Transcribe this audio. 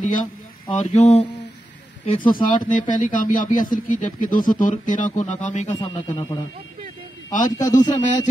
लिया और यूं 160 ने पहली कामयाबी हासिल की, जबकि 213 को नाकामी का सामना करना पड़ा। आज का दूसरा मैच।